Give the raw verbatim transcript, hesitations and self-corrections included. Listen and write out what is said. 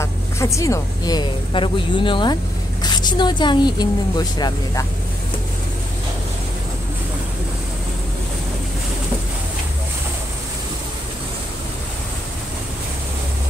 카지노, 예, 바로 그 유명한 카지노장이 있는 곳이랍니다.